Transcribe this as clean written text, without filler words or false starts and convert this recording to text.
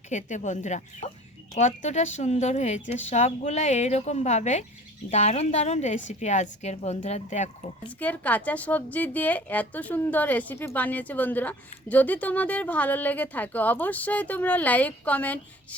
খেতে বন্ধুরা। কতটা সুন্দর হয়েছে সবগুলা এইরকমভাবে দারুণ দারুণ রেসিপি আজকের বন্ধুরা। দেখো আজকের কাঁচা সবজি দিয়ে এত সুন্দর রেসিপি বানিয়েছে বন্ধুরা। যদি তোমাদের ভালো লেগে থাকে অবশ্যই তোমরা লাইক, কমেন্ট।